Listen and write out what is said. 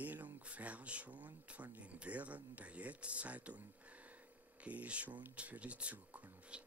Verschont von den Wirren der Jetztzeit und geschont für die Zukunft.